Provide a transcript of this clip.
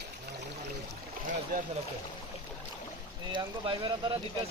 হ্যাঁ, এই আঙ্গো ভাই বেড়া তারা দিতেছে।